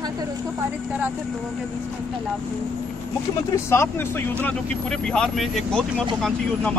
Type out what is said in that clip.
कर उसको पारित कराकर लोगों के बीच में उसका लाभ देंगे। मुख्यमंत्री सात निश्चय योजना जो कि पूरे बिहार में एक बहुत ही महत्वाकांक्षी योजना।